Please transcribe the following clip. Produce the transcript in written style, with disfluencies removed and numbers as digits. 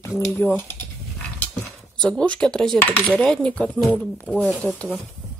У нее заглушки от розеток, зарядник от ноутбука, ой, от этого.